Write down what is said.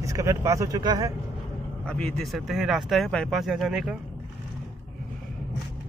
इसका blood pass हो चुका है। अभी देख सकते हैं रास्ता है बाईपास यहाँ जाने का।